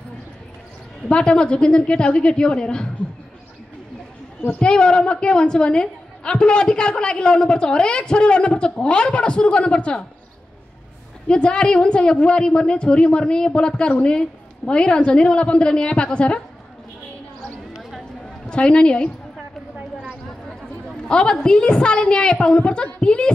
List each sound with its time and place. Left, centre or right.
1.0 s a woman's voice: left
4.6 s a woman's voice: left
11.2 s a woman's voice: centre
18.5 s a woman's voice: centre
21.1 s a woman's voice: centre